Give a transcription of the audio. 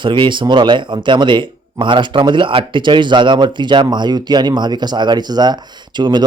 सर्वे समोर आला आहे आणि त्यामध्ये महाराष्ट्रामधील 48 जागावरती ज्या महायुती आणि महाविकास आघाडीचं चे उमेदवार.